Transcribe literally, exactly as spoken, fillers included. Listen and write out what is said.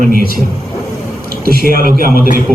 নিয়েছিলাম। তো সেই আলোকে আমাদের এই।